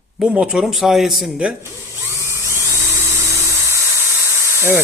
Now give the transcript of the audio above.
Bu motorum sayesinde. Evet.